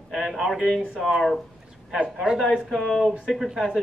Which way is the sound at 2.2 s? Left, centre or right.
Centre.